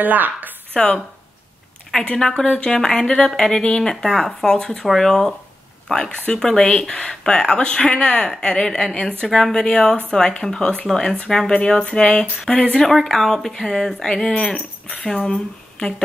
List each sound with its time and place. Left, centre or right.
0.0 s speech: right
0.7 s speech: centre
2.1 s speech: centre
12.7 s speech: centre